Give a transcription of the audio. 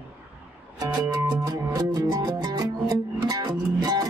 (no speech)